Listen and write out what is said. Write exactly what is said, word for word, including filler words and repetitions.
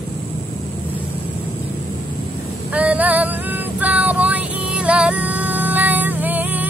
ألم تر إلى الذين.